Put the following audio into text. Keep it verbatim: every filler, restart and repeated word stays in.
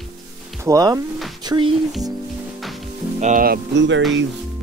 Plum trees, uh, blueberries.